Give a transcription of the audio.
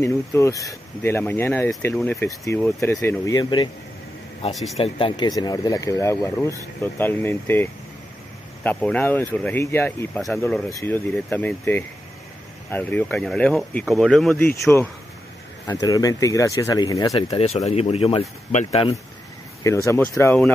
Minutos de la mañana de este lunes festivo 13 de noviembre. Así está el tanque de senador de la Quebrada Guarrús, totalmente taponado en su rejilla y pasando los residuos directamente al río Cañaveralejo. Y como lo hemos dicho anteriormente, y gracias a la ingeniera sanitaria Solange Murillo Baltán, que nos ha mostrado una